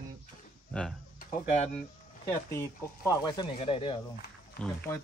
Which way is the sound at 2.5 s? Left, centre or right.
Centre.